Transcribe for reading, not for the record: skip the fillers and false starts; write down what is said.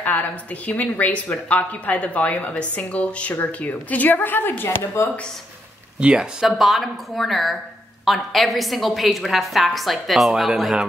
Atoms, the human race would occupy the volume of a single sugar cube. Did you ever have agenda books? Yes. The bottom corner on every single page would have facts like this. Oh, I didn't have